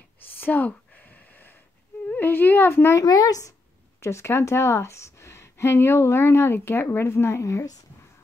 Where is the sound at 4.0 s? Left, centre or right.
Left.